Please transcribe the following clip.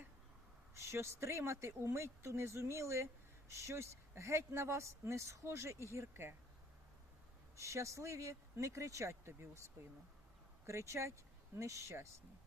Що стримати умить ту не зуміли щось геть на вас не схоже і гірке. Щасливі не кричать тобі у спину, кричать нещасні.